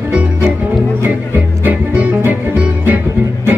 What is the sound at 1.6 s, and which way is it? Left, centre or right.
Music, right.